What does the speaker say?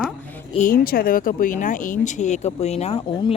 ఏం చదవకపోయినా ఏం చేయకపోయినా ఓం.